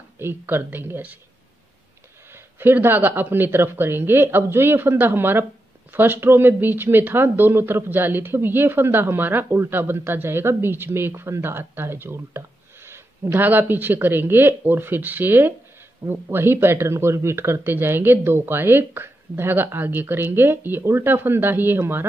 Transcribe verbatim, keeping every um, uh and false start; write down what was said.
एक कर देंगे ऐसे। फिर धागा अपनी तरफ करेंगे। अब जो ये फंदा हमारा फर्स्ट रो में बीच में था, दोनों तरफ जाली थी, अब ये फंदा हमारा उल्टा बनता जाएगा, बीच में एक फंदा आता है जो उल्टा। धागा पीछे करेंगे और फिर से वही पैटर्न को रिपीट करते जाएंगे। दो का एक, धागा आगे करेंगे, ये उल्टा फंदा ही हमारा।